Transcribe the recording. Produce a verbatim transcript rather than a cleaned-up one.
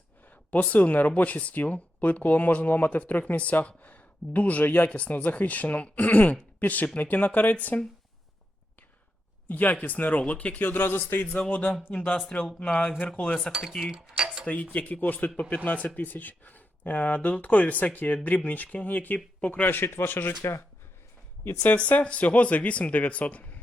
Посилений робочий стіл, плитку можна ламати в трьох місцях. Дуже якісно захищено підшипники на каретці. Якісний ролик, який одразу стоїть з завода Industrial на геркулесах такий стоїть, які коштують по п'ятнадцять тисяч. Е, Додаткові всякі дрібнички, які покращують ваше життя. І це все всього за вісім тисяч дев'ятсот.